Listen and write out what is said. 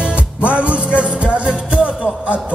Маруська скаже, хто то, а то.